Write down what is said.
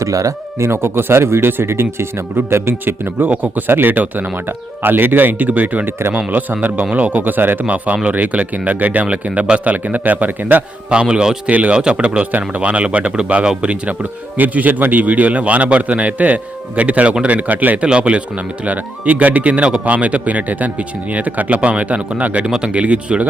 మిత్రులారా, నేను ఒక్కొక్కసారి వీడియోస్ ఎడిటింగ్ చేసినప్పుడు, డబ్బింగ్ చెప్పినప్పుడు ఒక్కొక్కసారి లేట్ అవుతుంది అనమాట. ఆ లేట్గా ఇంటికి పోయేటువంటి క్రమంలో సందర్భంలో ఒక్కొక్కసారి అయితే మా ఫామ్లో రేకుల కింద, గడ్డాముల కింద, బస్తాల కింద, పేపర్ కింద పాములు కావచ్చు, తేళ్ళు కావచ్చు అప్పుడప్పుడు వస్తాయన్నమాట. వానలు పడ్డప్పుడు బాగా ఉబ్బరించినప్పుడు మీరు చూసేటువంటి ఈ వీడియోలో వాన పడుతున్నైతే గడ్డి తడవకుండా రెండు కట్టలు అయితే లోపల వేసుకున్నాం మిత్రులారా. ఈ గడ్డి కిందనే ఒక పాము అయితే పోయినట్టయితే అనిపించింది. నేనైతే కట్ల పాము అయితే అనుకున్నా. ఆ గడ్డి మొత్తం గెలిగించి చూడగా.